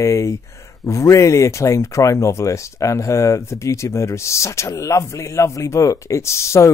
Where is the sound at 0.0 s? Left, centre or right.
Left.